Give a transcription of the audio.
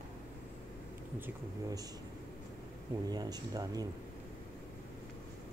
Cei cuvioși Ulian și Daniel.